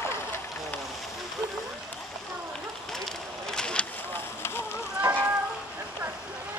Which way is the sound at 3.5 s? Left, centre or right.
Centre.